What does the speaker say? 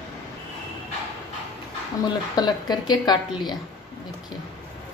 हम उलट पलट करके काट लिया, देखिए।